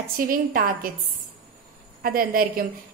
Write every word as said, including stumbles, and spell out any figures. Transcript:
Achieving targets അതെന്തായിരിക്കും?